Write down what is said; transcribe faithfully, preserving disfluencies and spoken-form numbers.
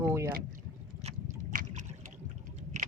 Huya.